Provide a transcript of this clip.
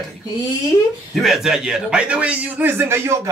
Ĩĩ. Ndiwesa yeta. By the way, you nĩwĩsĩ Ngai yoka.